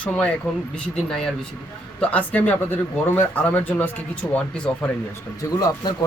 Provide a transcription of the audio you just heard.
সময় এখন বেশি দিন নাই, আর বেশি দিন। তো আজকে আমি আপনাদের গরমের আরামের জন্য আজকে কিছু ওয়ান পিস অফারে নিয়ে আসলাম, যেগুলো আপনার।